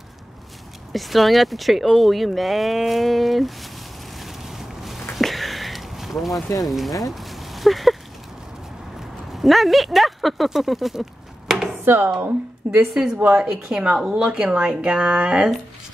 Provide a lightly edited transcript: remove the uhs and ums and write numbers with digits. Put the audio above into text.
Just throwing it at the tree. Oh, you mad? Bro Montana, you mad? Not me, no. So this is what it came out looking like, guys.